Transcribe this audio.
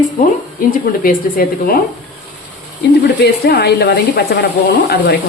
Spoon இஞ்சி பூண்டு paste சேர்த்துக்குவோம். இஞ்சி பூண்டு பேஸ்ட்டு ஆயிலில் வதங்கி பச்சை வடை போகணும், அது வரைக்கும்.